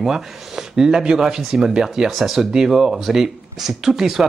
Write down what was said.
Moi, la biographie de Simone Bertière, ça se dévore. C'est toute l'histoire.